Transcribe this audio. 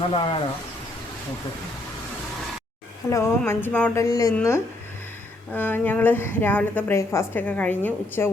നല്ല ആഹാരമാണ്. Okay. Hello, Manjima ഹോട്ടലിൽ ഇന്ന് ഞങ്ങൾ രാവിലത്തെ ബ്രേക്ക്ഫാസ്റ്റൊക്കെ കഴിഞ്ഞ് ഉച്ച.